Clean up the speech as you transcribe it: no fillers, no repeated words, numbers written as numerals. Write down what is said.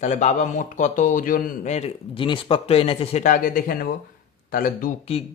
তাহলে বাবা মোট কত ওজনের জিনিসপত্র এনেছে সেটা আগে দেখে নেব। তাহলে 2 কি।